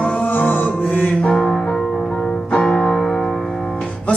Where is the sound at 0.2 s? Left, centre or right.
Left.